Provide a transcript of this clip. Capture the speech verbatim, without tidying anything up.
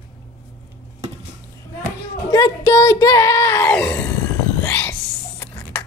Let's do this!